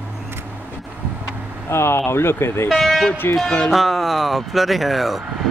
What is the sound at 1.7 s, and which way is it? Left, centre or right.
Speech, left.